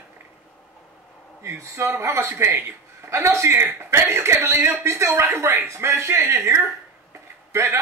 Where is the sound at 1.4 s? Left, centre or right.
Right.